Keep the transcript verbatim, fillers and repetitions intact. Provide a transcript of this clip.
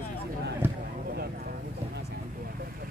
สี่สิบห้า ห้าแสนตัว